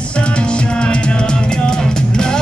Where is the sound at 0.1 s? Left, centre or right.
Centre.